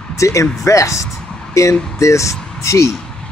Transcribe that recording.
To invest in this tea.